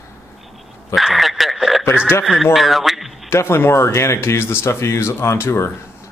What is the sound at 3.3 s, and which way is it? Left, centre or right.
Speech, left.